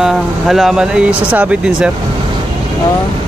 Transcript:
Halaman ay sasabit din, sir. Ah.